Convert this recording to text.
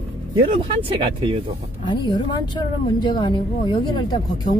여름 한 채 같아, 여도. 아니, 여름 한철은 문제가 아니고 여기는 일단.